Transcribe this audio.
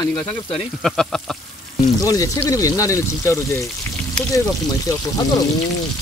아닌가, 삼겹살이? 그거는 이제 최근이고 옛날에는 진짜로 이제 초대해갖고만 있어갖고 하더라고.